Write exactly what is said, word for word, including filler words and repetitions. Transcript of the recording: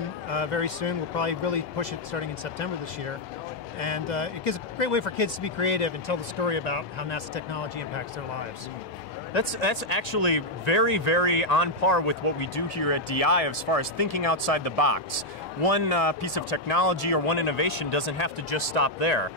Uh, very soon. We'll probably really push it starting in September this year. And uh, it gives a great way for kids to be creative and tell the story about how NASA technology impacts their lives. That's, that's actually very, very on par with what we do here at D I as far as thinking outside the box. One uh, piece of technology or one innovation doesn't have to just stop there.